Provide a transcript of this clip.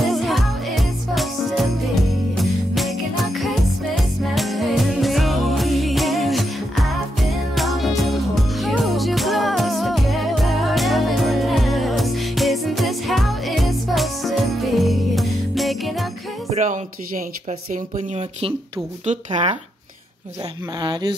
Pronto, gente, passei um paninho aqui em tudo, tá? Nos armários.